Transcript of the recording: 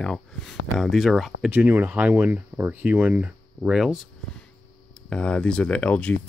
Now, these are a genuine Hiwin or Hiwin rails. These are the LG